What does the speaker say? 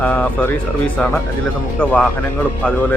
Ferry സർവീസാണ്. അതിൽ നമുക്ക് വാഹനങ്ങളും അതുപോലെ